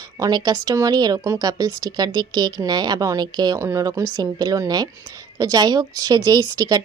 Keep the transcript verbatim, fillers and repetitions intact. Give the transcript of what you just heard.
অনেক কাস্টমারই এরকম কাপল স্টিকার দিয়ে কেক নেয়, আবার অনেকে অন্যরকম সিম্পলও নেয়। তো যাই হোক, সে যেই স্টিকার।